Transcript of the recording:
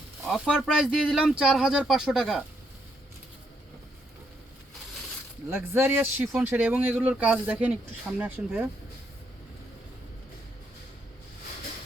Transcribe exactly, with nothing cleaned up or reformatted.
Offer price দিয়ে দিলাম চার হাজার পাঁচশো টাকা। লাক্সারিয়াস শিফন শাড়ি এবং এগুলোর কাজ দেখেন, একটু সামনে আসেন ভাইয়া।